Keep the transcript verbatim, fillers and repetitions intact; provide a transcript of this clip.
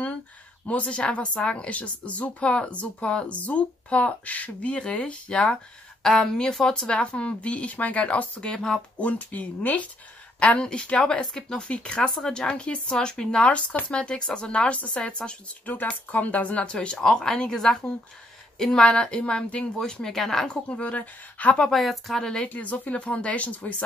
Muss ich einfach sagen, ist es super, super, super schwierig, ja, ähm, mir vorzuwerfen, wie ich mein Geld auszugeben habe und wie nicht. Ähm, ich glaube, es gibt noch viel krassere Junkies, zum Beispiel NARS Cosmetics. Also NARS ist ja jetzt zum Beispiel zu Douglas gekommen, da sind natürlich auch einige Sachen in meiner, in meinem Ding, wo ich mir gerne angucken würde. Habe aber jetzt gerade lately so viele Foundations, wo ich sage,